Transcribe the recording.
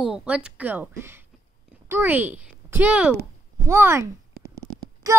Let's go. 3, 2, 1, go!